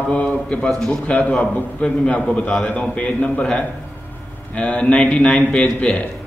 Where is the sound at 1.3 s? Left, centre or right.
Centre.